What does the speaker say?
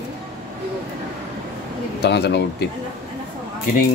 Tangan sa tip. Kining.